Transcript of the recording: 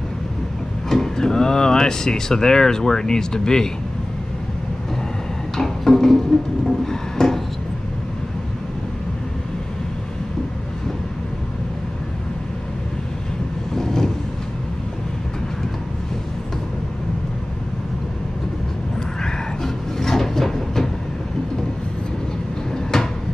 Oh, I see. So there's where it needs to be.